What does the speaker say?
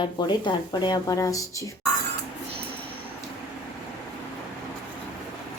তারপরে আবার আসছি।